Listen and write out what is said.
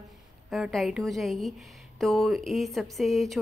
Tight हो जाएगी। तो ये सबसे।